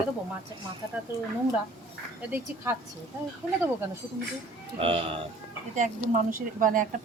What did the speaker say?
দেবো, মাথাটা তো নোংরা, দেখছি খাচ্ছে, তাই ফেলে দেবো কেন শুধু মুধু? এতে একজন মানুষের মানে একটা।